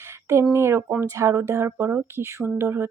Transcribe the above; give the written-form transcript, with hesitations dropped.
তেমনি এরকম ঝাড়ু দেওয়ার পরেও কি সুন্দর।